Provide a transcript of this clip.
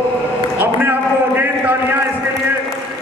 अपने आप को अगेन तालियां इसके लिए।